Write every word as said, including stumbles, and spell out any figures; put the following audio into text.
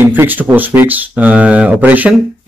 Fixed postfix uh, operation.